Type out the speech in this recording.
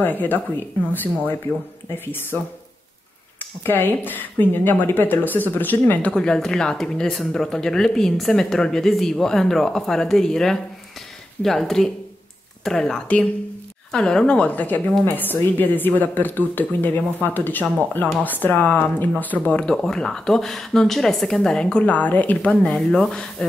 È che da qui non si muove più, è fisso. Ok? Quindi andiamo a ripetere lo stesso procedimento con gli altri lati. Quindi adesso andrò a togliere le pinze, metterò il biadesivo e andrò a far aderire gli altri tre lati. Allora, una volta che abbiamo messo il biadesivo dappertutto e quindi abbiamo fatto, diciamo, il nostro bordo orlato, non ci resta che andare a incollare il pannello.